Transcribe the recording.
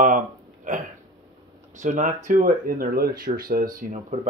So Noctua in their literature says, you know, put about